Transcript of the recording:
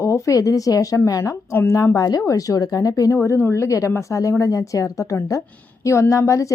Of ചെയ്തതിന് ശേഷം വേണം ഒന്നാം പാൽ ഒഴിച്ചു കൊടുക്കാൻ. പിന്നെ ഒരു നുള്ളു ഗരം മസാലയും കൂടെ ഞാൻ ചേർത്തിട്ടുണ്ട്. ഈ ഒന്നാം പാൽ.